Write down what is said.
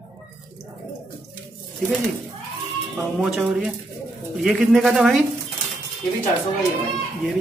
ठीक है जी। मोचा और ये कितने का था भाई? ये भी 400 का ही है भाई। ये भी।